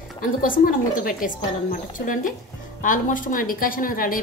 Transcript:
అందుకోసం మనం మూత పెట్టేసుకోవాలన్నమాట. చూడండి, ఆల్మోస్ట్ మన డికాషన్ రెడీ.